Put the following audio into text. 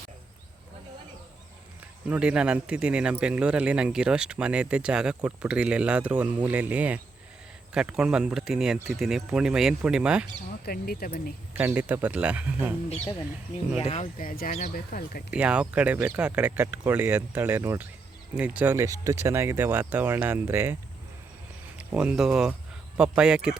ನೋಡಿ, ನಾನು ಅಂತಿದ್ದೀನಿ, ನಮ್ಮ ಬೆಂಗಳೂರಲ್ಲಿ ನಂಗೆ ಇರೋಷ್ಟು ಮನೆಯದ್ದೇ ಜಾಗ ಕೊಟ್ಬಿಡ್ರಿ, ಇಲ್ಲೆಲ್ಲಾದರೂ ಒಂದು ಮೂಲೆಯಲ್ಲಿ ಕಟ್ಕೊಂಡು ಬಂದ್ಬಿಡ್ತೀನಿ ಅಂತಿದ್ದೀನಿ. ಪೂರ್ಣಿಮಾ, ಏನು ಪೂರ್ಣಿಮಾ? ಖಂಡಿತ ಬನ್ನಿ. ಖಂಡಿತ ಬರಲ್ಲ? ಖಂಡಿತ ಬನ್ನಿ. ನೀವು ಯಾವ ಜಾಗ ಬೇಕೋ ಅಲ್ಲಿ ಕಟ್ಟಿ. ಯಾವ ಕಡೆ ಬೇಕೋ ಆ ಕಡೆ ಕಟ್ಕೊಳ್ಳಿ ಅಂತಾಳೆ ನೋಡ್ರಿ. ನಿಜವಾಗ್ಲೂ ಎಷ್ಟು ಚೆನ್ನಾಗಿದೆ ವಾತಾವರಣ ಅಂದರೆ, ಒಂದು ಪಪ್ಪಾಯ.